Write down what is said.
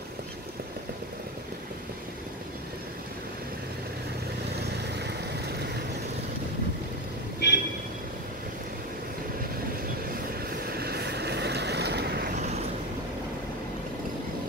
(no speech)